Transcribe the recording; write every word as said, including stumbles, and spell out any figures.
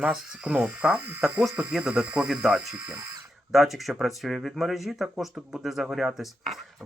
У нас кнопка, також тут є додаткові датчики. Датчик, що працює від мережі, також тут буде загорятись.